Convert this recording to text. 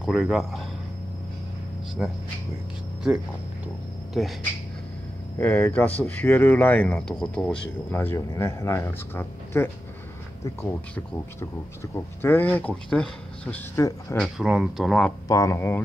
これがですね、上切って、こう取って、ガス fuel line のとこ通し、同じようにね、ラインを使って、で、こう来て、こう来て、こう来て、こう来て、こう来て、そして、フロントのアッパーの方。